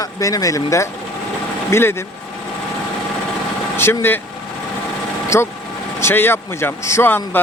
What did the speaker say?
Benim elimde. Biledim. Şimdi çok şey yapmayacağım. Şu anda.